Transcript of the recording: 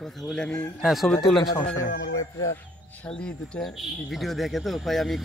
কথা বলে আমি। হ্যাঁ, ছবি তুলেন, সমস্যা নেই। আমার ওয়াইফরা শালি দুটা ভিডিও দেখে তো কয় আমি।